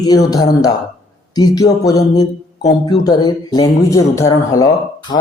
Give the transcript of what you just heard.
এর উদাহরণ দাও। তৃতীয় প্রজন্মের কম্পিউটারের ল্যাঙ্গুয়েজের উদাহরণ হল।